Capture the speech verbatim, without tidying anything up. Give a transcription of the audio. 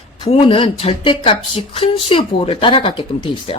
부호는 절대값이 큰 수의 부호를 따라가게끔 돼 있어요.